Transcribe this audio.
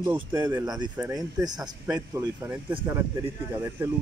A ustedes los diferentes aspectos, las diferentes características de este lugar.